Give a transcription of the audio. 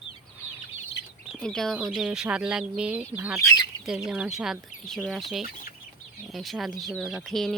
এটা ওদের স্বাদ লাগবে, ভাতের যেমন স্বাদ হিসেবে আসে, স্বাদ হিসেবে ওরা খেয়ে।